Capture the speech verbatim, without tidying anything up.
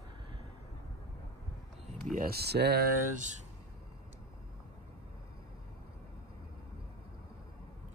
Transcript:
A B S says.